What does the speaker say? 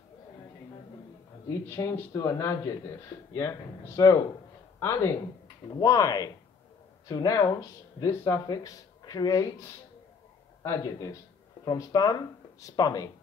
It changed to an adjective, yeah? So, adding Y to nouns, this suffix creates adjectives. From spam, spammy.